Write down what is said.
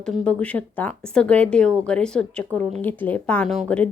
तुम्ही बघू शकता सगळे देव वगैरे स्वच्छ करून घेतले, पानं वगैरे.